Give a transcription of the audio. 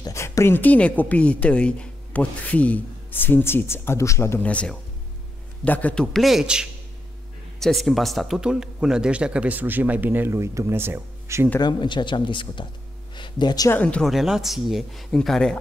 Prin tine copiii tăi pot fi sfințiți, aduși la Dumnezeu. Dacă tu pleci, ți-ai schimbat statutul cu nădejdea că vei sluji mai bine lui Dumnezeu. Și intrăm în ceea ce am discutat. De aceea, într-o relație în care